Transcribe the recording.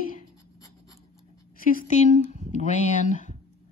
15 grand.